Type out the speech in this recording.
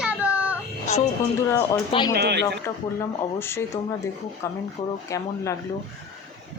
So বন্ধুরা, অল্পর মধ্যে ব্লগটা করলাম, অবশ্যই তোমরা দেখো, কমেন্ট করো কেমন লাগলো।